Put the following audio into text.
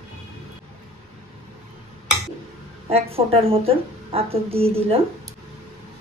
এক ফোঁটার মতন আতর দিয়ে দিলাম।